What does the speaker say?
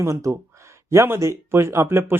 म्हणतो. यामध्ये आपल्या.